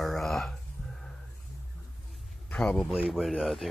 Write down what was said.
Are probably would.